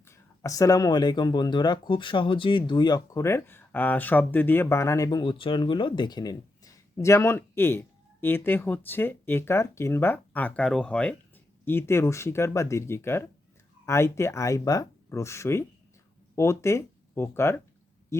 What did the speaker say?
আসসালামু আলাইকুম বন্ধুরা, খুব সহজেই দুই অক্ষরের শব্দ দিয়ে বানান এবং উচ্চারণগুলো দেখে নিন। যেমন এ, এতে হচ্ছে একার কিংবা আকারও হয়, ইতে রস্বীকার বা দীর্ঘিকার, আইতে আই বা রস্যই, ওতে ওকার।